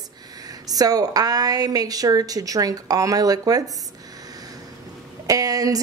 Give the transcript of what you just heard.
So I make sure to drink all my liquids. And